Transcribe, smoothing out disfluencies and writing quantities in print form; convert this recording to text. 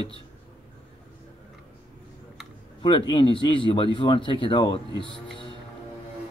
Put it in is easy, but if you want to take it out, it's